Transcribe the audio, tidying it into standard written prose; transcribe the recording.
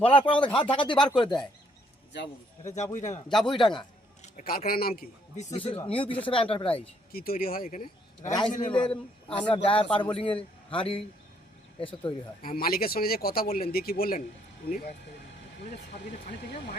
বলার পর আমাদের ঘাত ধাক্কা দিয়ে বার করে দেয়। জাবুইডাঙ্গা। কারখানার নাম কি? New বিশ্বসেবা enterprise. কি তৈরি হয় এখানে? রাইস মিলের আমরা ডায়ার পারবোলিংয়ের হাঁড়ি এসব তৈরি হয়। হ্যাঁ, মালিকের সঙ্গে যে কথা বললেন, দিয়ে কি বললেন উনি?